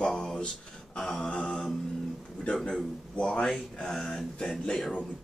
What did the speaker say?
Bars. We don't know why, and then later on we